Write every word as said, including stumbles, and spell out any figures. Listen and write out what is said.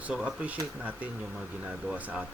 So appreciate natin yung mga ginagawa sa atin.